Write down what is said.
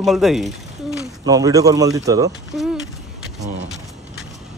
ಮಲ್ದೈ ನಾವು video call ಮಲ್ದಿತ್ತರು.